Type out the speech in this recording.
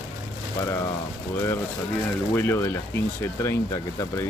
para poder salir en el vuelo de las 15:30 que está previsto.